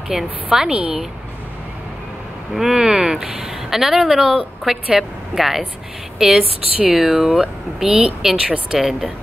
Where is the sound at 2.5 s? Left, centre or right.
Centre.